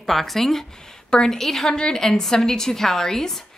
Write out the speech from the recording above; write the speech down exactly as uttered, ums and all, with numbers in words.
Boxing, burned eight hundred seventy-two calories.